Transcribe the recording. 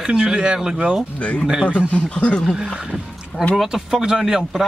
Kunnen jullie eigenlijk wel? Nee. Nee. Over wat de fuck zijn die aan het praten?